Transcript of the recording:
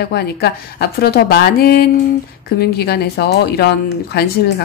하니까 앞으로 더 많은 금융기관에서 이런 관심을